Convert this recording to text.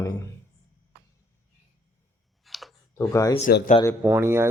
તો ગાઈસ, અત્યારે પોણી.